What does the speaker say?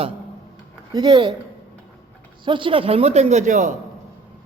이게 설치가 잘못된 거죠.